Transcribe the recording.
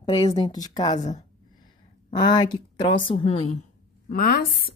Preso dentro de casa. Ai, que troço ruim. Mas